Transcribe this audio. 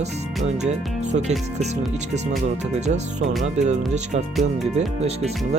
Önce soket kısmını iç kısmına doğru takacağız. Sonra biraz önce çıkarttığım gibi dış kısmını da